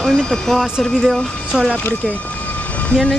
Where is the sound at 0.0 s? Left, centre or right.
Centre.